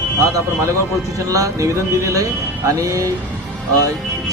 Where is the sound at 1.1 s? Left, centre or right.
Right.